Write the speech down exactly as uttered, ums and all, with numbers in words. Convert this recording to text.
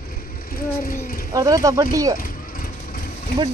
गोरी। और तेरे तो बड़ी।